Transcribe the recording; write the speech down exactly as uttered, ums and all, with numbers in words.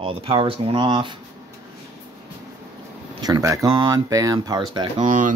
All the power's going off. Turn it back on, bam, power's back on.